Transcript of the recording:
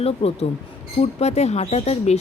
প্রথম। ফুটপাতে হাঁটা তার বেশি।